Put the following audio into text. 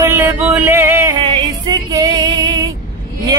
बुलबुले हैं इसके। ये।